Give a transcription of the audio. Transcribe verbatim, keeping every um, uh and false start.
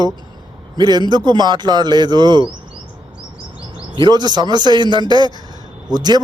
మీరు ఎందుకు మాట్లాడలేదు? ఈరోజు సమస్య ఏంటంటే ఉద్యమం.